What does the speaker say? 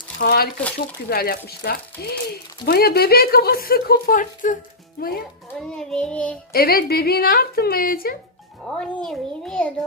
Harika, çok güzel yapmışlar. Maya bebeğe kafasını koparttı. Maya. Anne bebeği. Evet, bebeği ne yaptın Mayacığım? Anne bebeği.